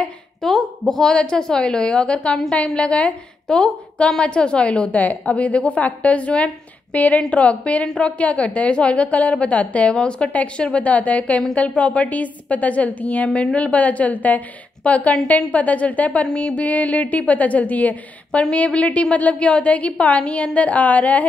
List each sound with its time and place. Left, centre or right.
0.4 s a sound: centre
1.1 s a woman's voice: centre
3.4 s a woman's voice: centre
4.9 s a woman's voice: left
9.9 s a woman's voice: left
10.6 s a woman's voice: left
13.3 s a woman's voice: left
18.4 s a woman's voice: left